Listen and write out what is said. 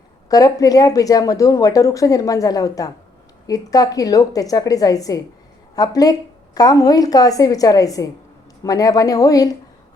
करपलेल्या बीजामधून वटवृक्ष निर्माण झाला होता. इतका की लोक त्याच्याकडे जायचे. आपले काम होईल का असे विचारायचे. मन्याबाने होईल.